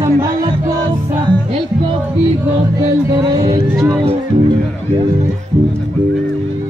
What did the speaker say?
La cosa, el código del derecho.